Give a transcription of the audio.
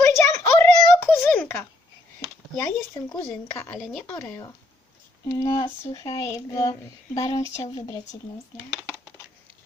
Powiedziałam Oreo kuzynka. Ja jestem kuzynka, ale nie Oreo. No słuchaj, bo Baron chciał wybrać jedną z nas.